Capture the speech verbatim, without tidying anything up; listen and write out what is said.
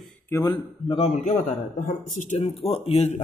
Cable लगाओ बोल के बता रहा है। तो हम सिस्टम को यूज।